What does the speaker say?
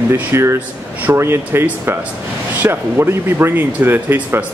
This year's Shorian Taste Fest. Chef, what do you be bringing to the Taste Fest